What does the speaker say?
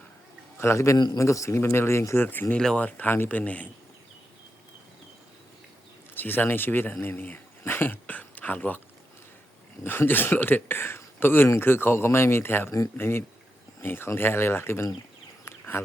หลักที่เป็นมันก็สิ่งที่เป็นเมโลดี้คือสิ่งนี้เรียกว่าทางนี้เป็นแหน สีสันในชีวิตอ่ะนี่ hard rock ตัวอื่นคือเขาไม่มีแถบในนี้ นี่ของแท้เลยหลักที่เป็น hard.